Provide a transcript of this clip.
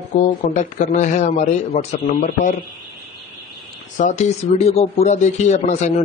आपको कांटेक्ट करना है हमारे व्हाट्सएप नंबर पर। साथ ही इस वीडियो को पूरा देखिए, अपना साइन।